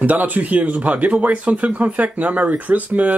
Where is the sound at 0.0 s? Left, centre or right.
Right.